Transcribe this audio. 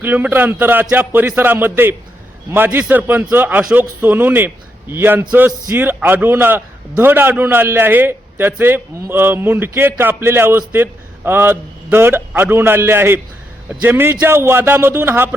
Kilometre अंतराच्या परिसरामध्ये माजी सरपंच अशोक सोनवणे यांचं शिर धड आढळून आलेले आहे. त्याचे मुंडके कापलेल्या अवस्थेत धड आढळून आलेले आहे. जमिनीच्या वादामधून हा.